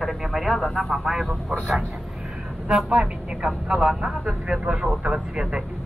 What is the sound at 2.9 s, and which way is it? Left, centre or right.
Speech, centre.